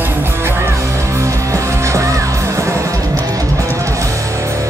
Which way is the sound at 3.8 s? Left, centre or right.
Right.